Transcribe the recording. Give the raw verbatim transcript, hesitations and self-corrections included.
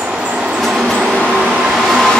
(no speech)